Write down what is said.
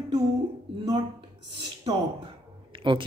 To not stop. Okay.